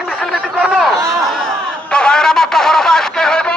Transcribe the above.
মিছিল মিটিং করবো? তো ভাইয়ের আমার দফা রফা আজকে হইব।